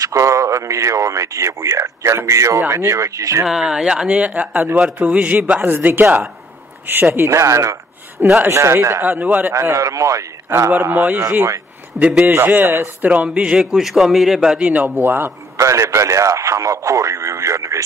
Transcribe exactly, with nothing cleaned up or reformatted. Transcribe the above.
Ko Mîrê Amediyê bûye. Gel Mîrê Amediyê wekî jê. Ha yani Enwer Tûvî jî behs dike. Şehîd Ne Enwer. Ne şehîd Enwer Enwer Mayî. Enwer Mayî jî dibêje stranbîjê kuşka Mîrê Behdîna bû. Belê belê hema korî wî wî.